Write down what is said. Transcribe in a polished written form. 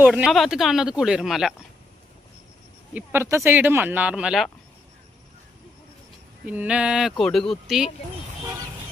ആ ഭാഗത്ത് കാണുന്നത് കുളിർമല, ഇപ്പുറത്തെ സൈഡ് മണ്ണാർമല, പിന്നെ കൊടുകുത്തി.